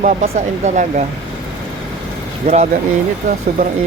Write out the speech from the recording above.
Babasain talaga. Grabe ang init ah. Sobrang init.